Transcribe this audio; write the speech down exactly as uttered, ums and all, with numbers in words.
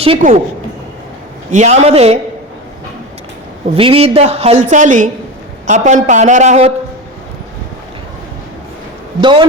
शिकू. यामध्ये विविध हालचाली आपण पाहणार आहोत. दोन.